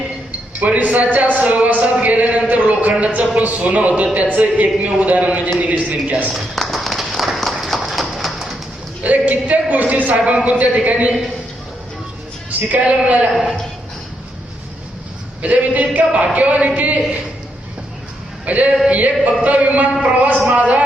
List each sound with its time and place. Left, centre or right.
0.3 s speech: right
6.6 s run: centre
9.0 s a man's voice: right
12.5 s music: right
12.8 s speech: right
13.3 s a woman's voice: centre
15.4 s speech: right
18.4 s speech: right